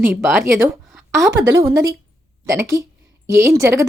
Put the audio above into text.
నీ భార్యదో ఆపదలో ఉందని, తనకి ఏం జరగదు.